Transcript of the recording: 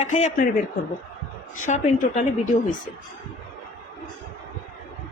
দেখাই আপনারা বের করব। সব in totally video হয়েছে।